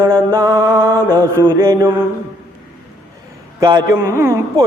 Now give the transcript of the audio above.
നടന്നാനസുരനും കാറ്റും.